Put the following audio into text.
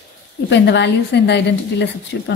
இப்போ இந்த வேல்யூஸை இந்த ஐடென்டிட்டியில் சப்ஸ்டியூட்.